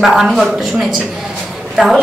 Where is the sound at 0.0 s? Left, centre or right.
Centre.